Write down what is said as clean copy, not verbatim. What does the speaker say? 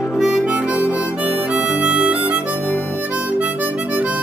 (no speech)